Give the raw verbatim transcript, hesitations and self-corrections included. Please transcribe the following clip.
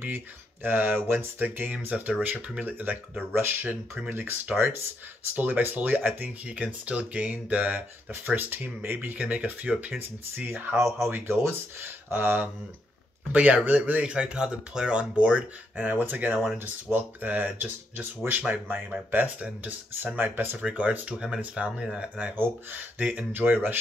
Uh, once the games of the Russian Premier League, like the Russian Premier League starts, slowly by slowly, I think he can still gain the, the first team. Maybe he can make a few appearances and see how, how he goes. Um, but yeah, really, really excited to have the player on board. And I, once again, I wanna just well, uh, just, just wish my, my, my best and just send my best of regards to him and his family. And I, and I hope they enjoy Russia.